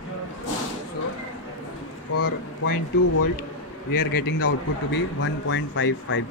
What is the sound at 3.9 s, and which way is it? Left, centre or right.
Speech, left.